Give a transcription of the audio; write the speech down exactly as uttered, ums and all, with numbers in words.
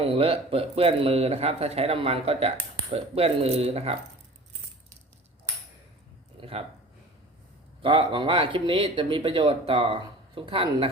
เลอะเปื้อนมือนะครับ ถ้าใช้น้ำมันก็จะเปื้อนมือนะครับ นะครับ ก็หวังว่าคลิปนี้จะมีประโยชน์ต่อทุกท่านนะ